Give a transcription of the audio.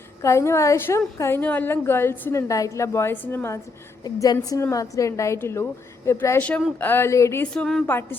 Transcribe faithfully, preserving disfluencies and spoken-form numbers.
കഴിഞ്ഞ പ്രാവശ്യം, കഴിഞ്ഞ കൊല്ലം ഗേൾസിന് ഉണ്ടായിട്ടില്ല, ബോയ്സിന് മാത്രം, ജെൻസിന് മാത്രമേ ഉണ്ടായിട്ടുള്ളൂ. ഇപ്രാവശ്യം ലേഡീസും പാർട്ടിസിപ്പേറ്റ്.